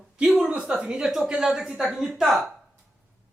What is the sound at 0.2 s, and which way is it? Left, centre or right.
Speech, centre.